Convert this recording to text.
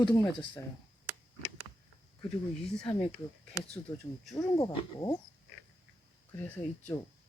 도둑 맞았어요. 그리고 인삼의 그 개수도 좀 줄은 것 같고, 그래서 이쪽.